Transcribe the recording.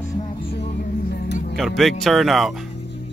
Got a big turnout.